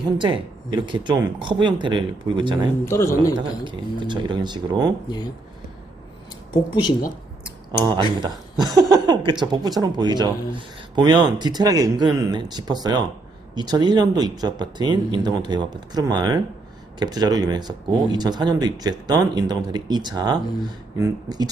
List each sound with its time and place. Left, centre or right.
0.0 s speech: centre
2.8 s speech: centre
3.4 s speech: right
5.0 s speech: centre
7.7 s speech: centre